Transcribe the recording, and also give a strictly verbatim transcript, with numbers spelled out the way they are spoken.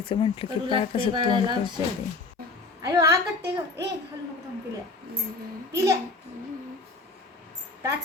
म्हटलं की पाय कसं तोंड करतंय ते. अयो, आकटते ग. ए, हलू नको, थांब. पिल्या पिल्या.